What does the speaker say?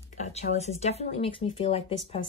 Chalices definitely makes me feel like this person.